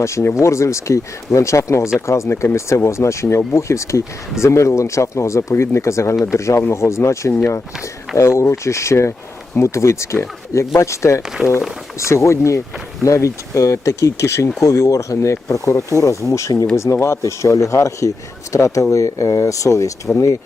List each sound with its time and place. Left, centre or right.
0.0 s speech: left
6.6 s speech: left
11.4 s speech: centre
11.9 s speech: left